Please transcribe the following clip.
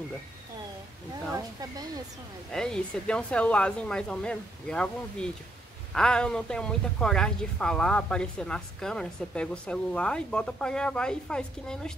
É, então, eu acho que é bem isso mesmo. É isso, você tem um celularzinho mais ou menos, grava um vídeo. Ah, eu não tenho muita coragem de falar, aparecer nas câmeras. Você pega o celular e bota pra gravar e faz que nem nós.